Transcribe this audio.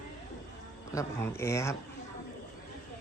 ครับห้องแอร์ครับ